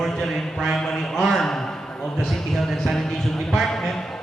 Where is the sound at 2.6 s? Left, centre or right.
Centre.